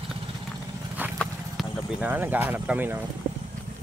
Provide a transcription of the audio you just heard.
Ang gabi na, naghahanap kami ng